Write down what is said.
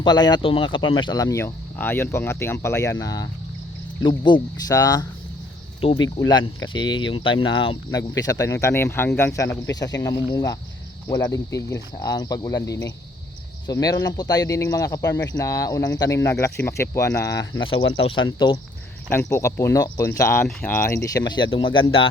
Ampalaya na to, mga ka-farmers, alam nyo, ayon po ang ating ampalaya na lubog sa tubig ulan kasi yung time na nagumpisa tayo ng tanim hanggang sa nagumpisa siyang namumunga, wala ding tigil ang pag-ulan din eh. So meron lang po tayo dining, mga ka-farmers, na unang tanim na Galaxy Max F1 na nasa 1,002 lang po kapuno, kung saan hindi siya masyadong maganda.